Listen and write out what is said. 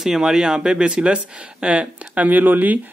हमारे यहाँ पे बेसिलस एम्यूलोली।